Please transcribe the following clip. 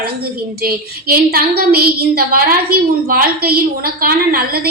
வழங்குகின்றேன். என் தங்கமே, இந்த வராகி உன் வாழ்க்கையில் உனக்கான நல்லதை.